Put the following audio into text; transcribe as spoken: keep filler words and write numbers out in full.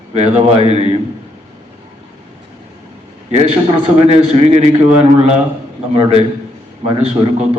വേദവായനയും യേശുക്രിസ്തുവിനെ സ്വീകരിക്കുവാനുള്ള നമ്മളുടെ മനസ്സൊരുക്കത്തോടെ.